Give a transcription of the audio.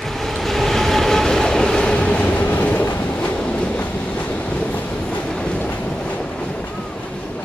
(no speech)